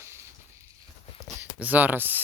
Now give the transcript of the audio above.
Зараз.